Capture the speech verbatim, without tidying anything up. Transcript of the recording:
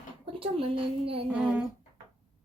혼자만 했네. 응.